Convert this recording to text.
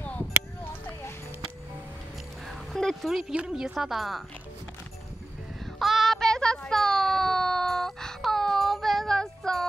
근데 둘이 비율은 비슷하다. 아, 뺏었어. 어, 뺏었어.